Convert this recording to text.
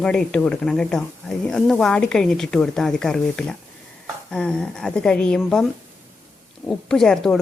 കൂടെ ഇട്ട് കൊടുക്കണം കേട്ടോ. ഒന്ന് വാടിക്കഴിഞ്ഞിട്ട് ഇട്ട് കൊടുത്താൽ മതി കറിവേപ്പില. അത് കഴിയുമ്പം ഉപ്പ് ചേർത്ത്.